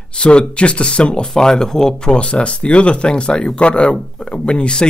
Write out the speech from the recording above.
So just to simplify the whole process, the other things that you've got to, when you see